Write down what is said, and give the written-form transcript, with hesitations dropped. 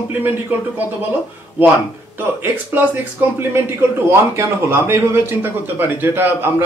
Complement equal to কত বলো? 1। তো x plus x complement equal to 1 কেন হলো? আমরা এইভাবে চিন্তা করতে পারি, যেটা আমরা।